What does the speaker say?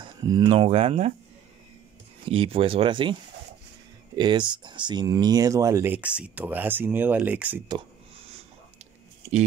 no gana. Y pues ahora sí, es sin miedo al éxito, ¿verdad? Sin miedo al éxito. Y